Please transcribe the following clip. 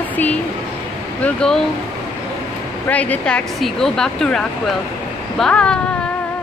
See, we'll go ride the taxi, go back to Rockwell. Bye!